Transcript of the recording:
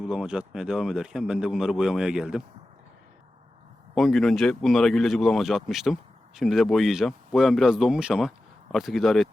Bulamacı atmaya devam ederken ben de bunları boyamaya geldim. 10 gün önce bunlara gülleci bulamacı atmıştım. Şimdi de boyayacağım. Boyam biraz donmuş ama artık idare.